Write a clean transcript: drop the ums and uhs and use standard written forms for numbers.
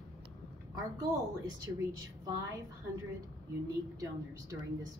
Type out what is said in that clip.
Our goal is to reach 500 unique donors during this